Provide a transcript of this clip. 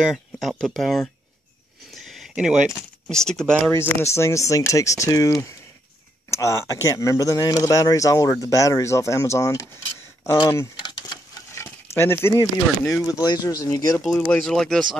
There, output power. Anyway, you stick the batteries in this thing. This thing takes two. I can't remember the name of the batteries. I ordered the batteries off Amazon. And if any of you are new with lasers and you get a blue laser like this,